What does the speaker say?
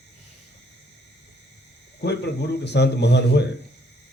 કોઈ પણ ગુરુ કે સંત મહાન હોય.